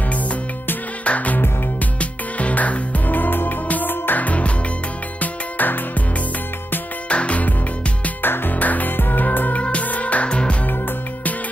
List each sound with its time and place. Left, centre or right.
1.0 s music: left
7.1 s music: left
8.2 s music: left
9.6 s music: left
10.7 s music: left